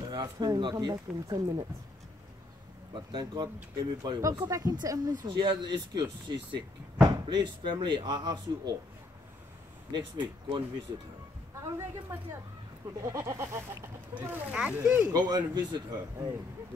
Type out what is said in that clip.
Her husband not here. Come back in 10 minutes. But thank God everybody was Don't go back into Emily's room. She has an excuse. She's sick. Please, family, I ask you all. Next week, go and visit her. Auntie. Go and visit her.